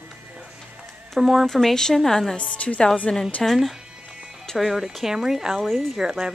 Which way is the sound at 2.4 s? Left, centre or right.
Left.